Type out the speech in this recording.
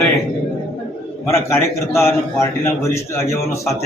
મારા કાર્યકર્તા અને પાર્ટીના વરિષ્ઠ આગેવાનો સાથે.